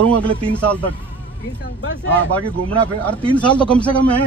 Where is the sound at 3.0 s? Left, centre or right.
Centre.